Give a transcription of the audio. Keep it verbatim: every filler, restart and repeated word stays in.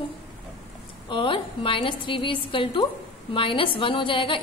और minus three b equal to minus one हो जाएगा।